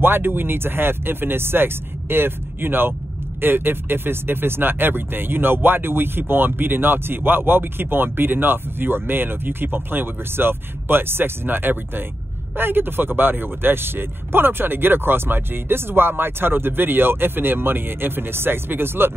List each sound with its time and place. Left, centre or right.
0.0 s speech: right